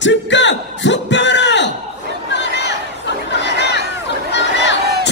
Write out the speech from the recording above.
즉각 석방하라!